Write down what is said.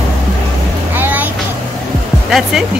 I like it. That's it?